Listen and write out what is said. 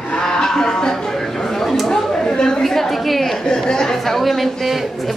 Fíjate que, o sea, obviamente es